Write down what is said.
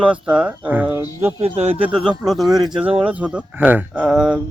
वाजता झोपेत तिथं झोपलो होतो, विहिरीच्या जवळच होतो.